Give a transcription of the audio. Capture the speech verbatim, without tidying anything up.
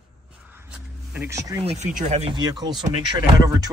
An extremely feature-heavy vehicle, so make sure to head over to